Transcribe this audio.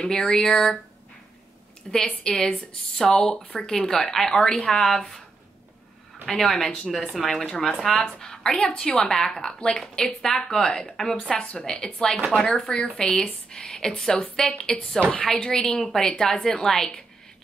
Barrier. This is so freaking good. I already have, I know I mentioned this in my winter must-haves. I already have two on backup. Like, it's that good. I'm obsessed with it. It's like butter for your face. It's so thick, it's so hydrating, but it doesn't like